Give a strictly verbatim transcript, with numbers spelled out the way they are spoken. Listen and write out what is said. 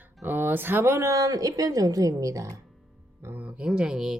어, 사 번은 입변 정투입니다. 어, 굉장히.